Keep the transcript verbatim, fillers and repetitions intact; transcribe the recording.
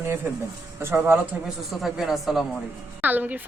নিয়ে ফেলবেন। তো সবাই ভালো থাকবেন, সুস্থ থাকবেন। আসসালামু আলাইকুম। আলমগীর।